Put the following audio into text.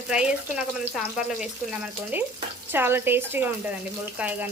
Fry చేసుకున్నాక మనం సాంబార్లో వేసుకున్నాం అనుకోండి, చాలా టేస్టీగా ఉంటుందండి. ములక్కాయ కానీ.